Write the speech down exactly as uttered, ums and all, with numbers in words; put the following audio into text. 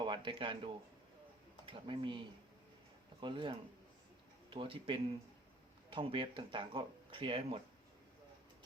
ประวัติในการดู ครับไม่มี แล้วก็เรื่อง ตัวที่เป็น ท่องเว็บต่างๆ ก็เคลียร์ให้หมด